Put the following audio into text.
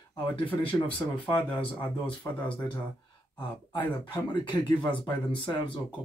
Our definition of single fathers are those fathers that are either primary caregivers by themselves or